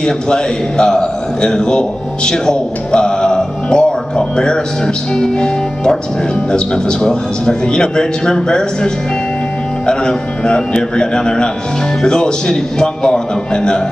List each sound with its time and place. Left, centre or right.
0.0 s a man's voice: centre